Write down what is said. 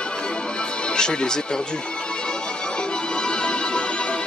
Je les ai perdus.